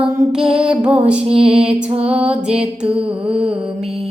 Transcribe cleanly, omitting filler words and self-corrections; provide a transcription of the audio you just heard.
বসেছ যে তুমি।